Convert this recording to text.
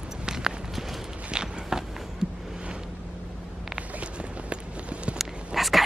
Das kann